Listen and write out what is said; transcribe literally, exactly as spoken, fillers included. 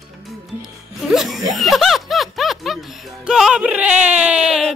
Comrade.